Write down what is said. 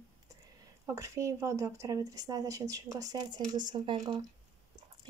O krwi i wodo, która wytrysnęła ze Świętszego Serca Jezusowego.